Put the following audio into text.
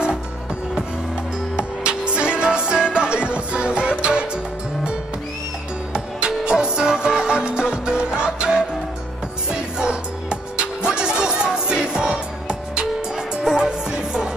Si le scénario se répète, on sera acteur de la paix. S'il faut, vos discours sont si faux. Ouais, si faux.